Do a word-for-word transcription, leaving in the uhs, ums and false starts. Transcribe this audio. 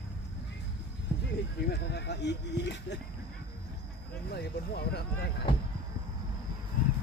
อีกไหมเขาเขาอีกอีก มันไม่บนหัวมันนะ